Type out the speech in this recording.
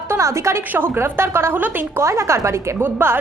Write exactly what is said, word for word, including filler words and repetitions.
প্রাক্তন আধিকারিক সহ গ্রেফতার করা হলো তিন কয়লা কারবারিকে। বুধবার।